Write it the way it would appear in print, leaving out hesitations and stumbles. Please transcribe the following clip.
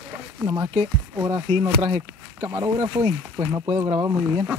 Nomás que ahora sí no traje camarógrafo y pues no puedo grabar muy bien.